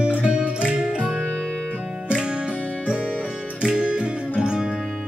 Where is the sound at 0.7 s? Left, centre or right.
Right.